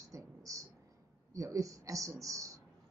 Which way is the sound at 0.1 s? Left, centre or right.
Right.